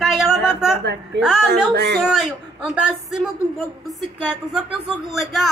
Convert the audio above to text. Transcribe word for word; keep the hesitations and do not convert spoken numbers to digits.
Aí ela vai estar. Ah, meu sonho, andar em cima de uma bicicleta. Já pensou que legal?